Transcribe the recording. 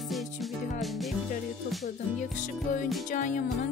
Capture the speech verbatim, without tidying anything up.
Sizler için video halinde bir araya topladım. Yakışıklı oyuncu Can Yaman'ın.